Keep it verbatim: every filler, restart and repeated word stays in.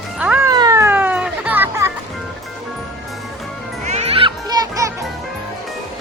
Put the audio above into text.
Aa!